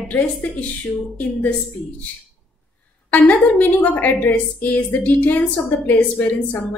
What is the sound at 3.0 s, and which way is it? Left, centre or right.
A woman's voice, left.